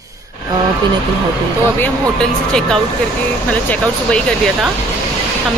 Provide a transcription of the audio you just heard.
Pinnacle hotel. तो अभी हम होटल से चेकआउट करके, मतलब चेकआउट सुबह ही कर दिया था। हम।